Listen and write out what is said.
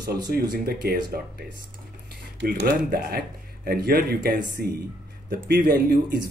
Also using the ks.test. We'll run that, and here you can see the p-value is